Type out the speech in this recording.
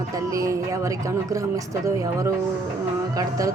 తల్లి ఎవరికి అనుగ్రహం ఇస్తుందో, ఎవరు కడతారో.